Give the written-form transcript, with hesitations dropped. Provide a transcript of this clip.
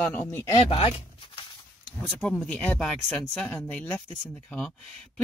Done on the airbag. There was a problem with the airbag sensor and they left this in the car.